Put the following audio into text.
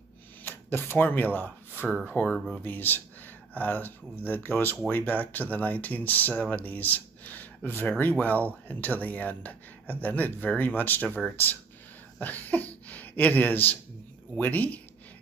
The formula for horror movies that goes way back to the 1970s very well until the end, and then it very much diverts. It is witty.